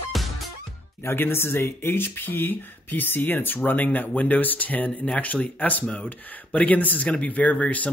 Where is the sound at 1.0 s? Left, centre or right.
Left.